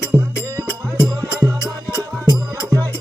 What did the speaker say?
(no speech)